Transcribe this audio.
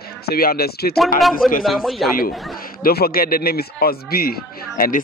So we are on the street to ask these questions for you. Don't forget the name is Osby and this.